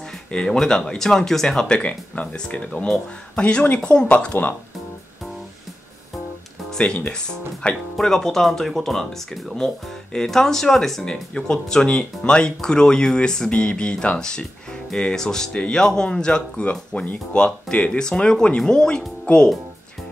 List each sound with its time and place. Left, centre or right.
0.0 s music: centre
0.5 s speech: centre
4.1 s speech: left
6.8 s speech: centre
17.0 s speech: left